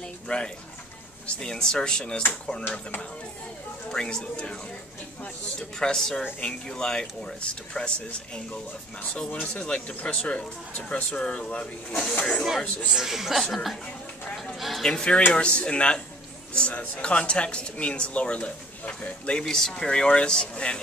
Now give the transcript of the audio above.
Right. So the insertion is the corner of the mouth. Brings it down. Depressor anguli oris. Depresses angle of mouth. So when it says like depressor labii inferioris, is there a depressor? Inferioris in that context means lower lip. Okay. Labii superioris and